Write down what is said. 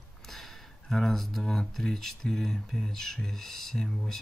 Раз, два, три, четыре, пять, шесть, семь, восемь.